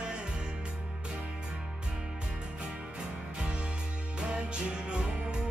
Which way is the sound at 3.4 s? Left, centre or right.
Right.